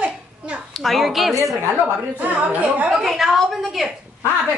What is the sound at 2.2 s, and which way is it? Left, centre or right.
Speech, right.